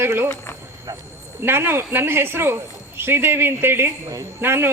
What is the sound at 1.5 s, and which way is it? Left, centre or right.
Speech, right.